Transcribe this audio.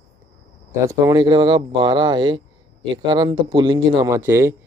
त्याचप्रमाणे इकडे बघा 12 आहे, एकारांत पुल्लिंगी नामाचे.